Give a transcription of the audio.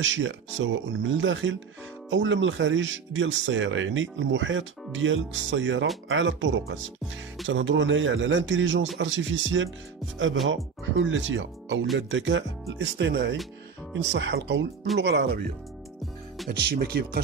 الأشياء سواء من الداخل أو من الخارج ديال السيارة، يعني المحيط ديال السيارة على الطرقات. تنهضروا هنايا على l'intelligence artificielle في ابهى حلتها، أو الذكاء الاصطناعي ان صح القول باللغة العربية. هادشي ما كيبقاش.